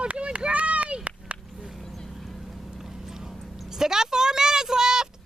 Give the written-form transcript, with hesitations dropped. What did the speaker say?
Doing great! Still got 4 minutes left.